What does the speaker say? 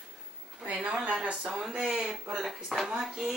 Bueno, la razón por la que estamos aquí.